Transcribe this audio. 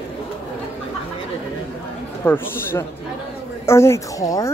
Person. Are they cars?